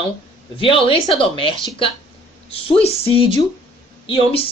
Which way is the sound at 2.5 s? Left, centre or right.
Left.